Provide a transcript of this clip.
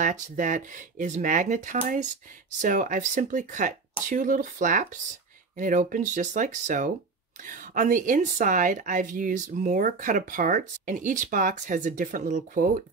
Latch that is magnetized. So I've simply cut two little flaps and it opens just like so. On the inside, I've used more cut aparts, and each box has a different little quote.